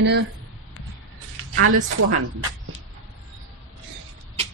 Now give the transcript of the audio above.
Alles vorhanden.